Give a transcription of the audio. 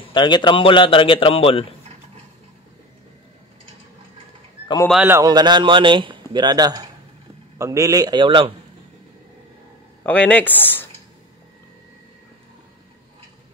Target rumble ha, target rumble. Kamu bahala kung ganahan mo ani, birada. Pag dili, ayaw lang. Okay, next.